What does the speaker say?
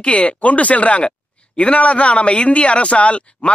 கொண்டு செல்றாங்க. இதனாலதான் நம்ம இந்திய அரசால்.